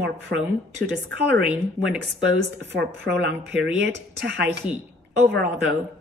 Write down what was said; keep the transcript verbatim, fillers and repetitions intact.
More prone to discoloring when exposed for a prolonged period to high heat. Overall though,